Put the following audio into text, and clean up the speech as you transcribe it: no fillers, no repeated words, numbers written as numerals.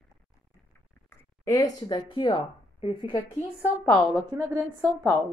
Este daqui, ó, ele fica aqui em São Paulo, aqui na Grande São Paulo.